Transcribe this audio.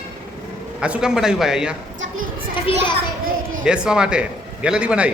આ શું કામ બનાવ્યું ભાઈ અહીંયા? ચકલી બેસે એટલે. બેસવા માટે ગેલેરી બનાવી.